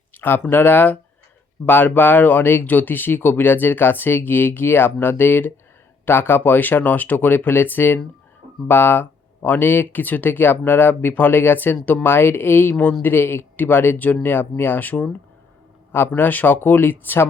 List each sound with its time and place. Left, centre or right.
0.2 s speech: left